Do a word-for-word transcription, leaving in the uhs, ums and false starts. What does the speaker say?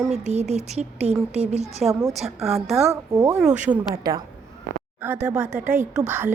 আমি দিয়ে দিচ্ছি তিন টেবিল চামচ আদা ও রসুন বাটা। আদা বাটাটা একটু ভালো।